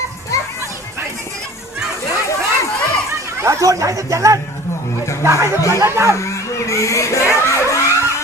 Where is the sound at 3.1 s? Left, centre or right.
Right.